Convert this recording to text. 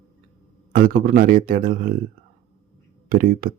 அதுக்கப்புறம் நிறைய தேடல்கள் பிறவி பற்றி.